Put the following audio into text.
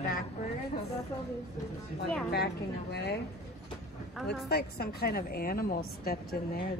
Backwards while you're backing away. Looks like some kind of animal stepped in there.